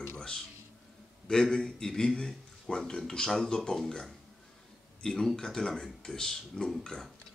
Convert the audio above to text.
Vuelvas. Bebe y vive cuanto en tu saldo pongan, y nunca te lamentes, nunca.